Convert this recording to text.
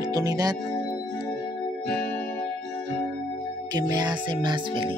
Oportunidad que me hace más feliz.